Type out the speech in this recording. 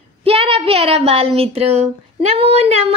प्यारा प्यारा बाल मित्रों, नमो नमः।